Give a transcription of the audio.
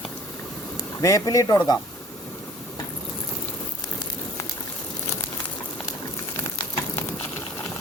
വേപ്പില ഇട്ട് കൊടുക്കാം.